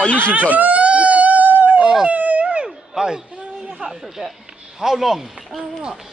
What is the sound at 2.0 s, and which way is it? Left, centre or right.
Wail, right.